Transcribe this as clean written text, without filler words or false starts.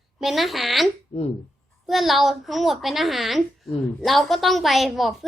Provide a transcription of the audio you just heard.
เป็นทหาร อืม เพื่อนเราทั้งหมดเป็นทหาร อืม เราก็ต้องไปบอกเพื่อน